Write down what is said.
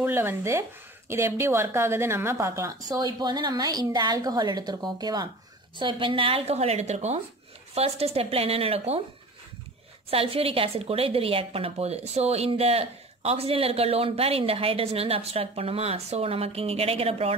ரூலில் வந்து இது எப்படி ஒர்க் ஆகுது நம்ம பார்க்கலாம். ஸோ இப்போ வந்து நம்ம இந்த ஆல்கஹால் எடுத்திருக்கோம், ஓகேவா? ஸோ இப்போ இந்த ஆல்கஹால் எடுத்திருக்கோம். ஃபர்ஸ்ட் ஸ்டெப்பில் என்ன நடக்கும்? சல்ஃபியூரிக் ஆசிட் கூட இது ரியாக்ட் பண்ண போகுது. ஸோ இந்த ஆக்சிஜனில் இருக்க லோன் பேர் இந்த ஹைட்ரஜன் வந்து அப்ஸ்ட்ராக்ட் பண்ணுமா? ஸோ நமக்கு இங்கே கிடைக்கிற ப்ராடக்ட்.